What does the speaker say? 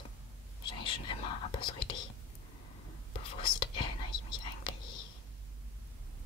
Wahrscheinlich schon immer, aber so richtig bewusst erinnere ich mich eigentlich.